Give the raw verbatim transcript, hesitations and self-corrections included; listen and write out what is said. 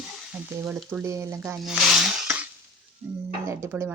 മറ്റേ വെളുത്തുള്ളി എല്ലാം കാഞ്ഞതിന്റെ മണം, നല്ല അടിപൊളി.